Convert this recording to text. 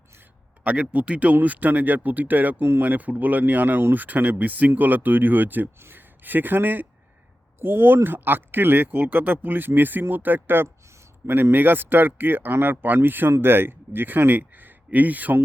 আগের প্রতিটা অনুষ্ঠানে, যার প্রতিটা এরকম মানে ফুটবলার নিয়ে আনার অনুষ্ঠানে বিশৃঙ্খলা তৈরি হয়েছে, সেখানে কোন আক্কেলে কলকাতা পুলিশ মেসির মতো একটা মানে মেগাস্টারকে আনার পারমিশন দেয়, যেখানে এই